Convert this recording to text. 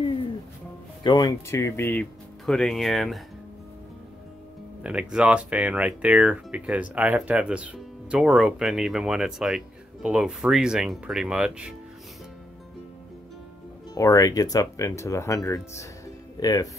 Going to be putting in an exhaust fan right there because I have to have this door open even when it's like below freezing pretty much, or it gets up into the hundreds if